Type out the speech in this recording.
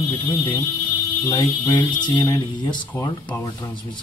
Between them, like belt, chain and gears, called power transmission.